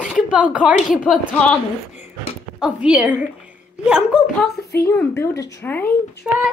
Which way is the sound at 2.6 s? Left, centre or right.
Centre.